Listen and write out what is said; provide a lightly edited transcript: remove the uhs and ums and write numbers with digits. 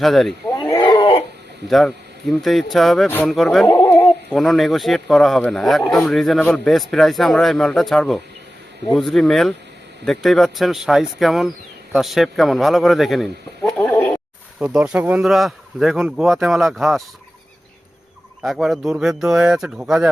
হাজারই। যার কিনতে ইচ্ছা হবে ফোন করবেন, কোনো নেগোশিয়েট করা হবে না, একদম রিজনেবল বেস্ট প্রাইসে আমরা এই মালটা ছাড়বো। গুজরি মেল, দেখতেই পাচ্ছেন সাইজ কেমন, তার শেপ কেমন, ভালো করে দেখে নিন। তো দর্শক বন্ধুরা দেখুন গুয়াতেমালা ঘাস একবারে দুর্ভেদ্য হয়ে আছে, ঢোকা যায়।